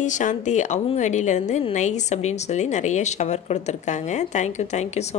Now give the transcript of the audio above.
சாந்தி அவங்க ஐடியிலேருந்து நைஸ் அப்படின்னு சொல்லி நிறைய ஷவர் கொடுத்துருக்காங்க. Thank you, thank you so.